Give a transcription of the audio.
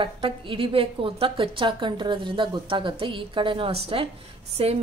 ಕರೆಕ್ಟಾಗಿ ಹಿಡಿಬೇಕು ಅಂತ ಕಚ್ಚಾಕೊಂಡಿರೋದ್ರಿಂದ ಗೊತ್ತಾಗುತ್ತೆ. ಈ ಕಡೆನೂ ಅಷ್ಟೇ ಸೇಮ್.